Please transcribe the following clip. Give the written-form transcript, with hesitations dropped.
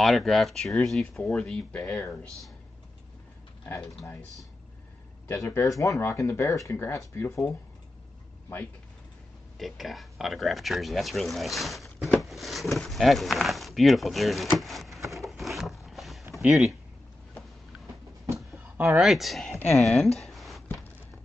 Autographed jersey for the Bears. That is nice. Desert Bears 1, rocking the Bears. Congrats. Beautiful Mike Ditka autographed jersey. That's really nice. That is a beautiful jersey. Beauty. All right, and